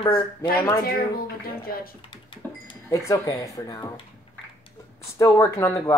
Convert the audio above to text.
May I remind you? Terrible, but don't judge. It's okay for now. Still working on the glass.